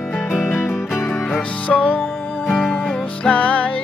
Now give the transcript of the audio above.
Her soul's like.